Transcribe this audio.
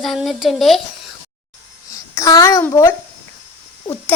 തന്നിട്ടുണ്ട്. കാണുമ്പോൾ.